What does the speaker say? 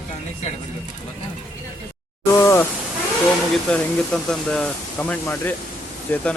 Show ಮುಗೀತ, ಹೆಂಗಿತ್ತಂತಂದು comment ಮಾಡಿರಿ. ಚೇತನ್.